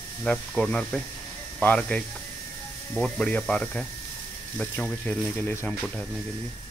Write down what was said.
Left corner पे park है, एक बहुत बढ़िया पार्क है बच्चों के खेलने के लिए, शाम को टहलने के लिए।